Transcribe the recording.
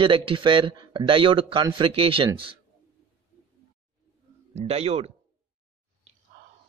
Rectifier diode configurations. Diode.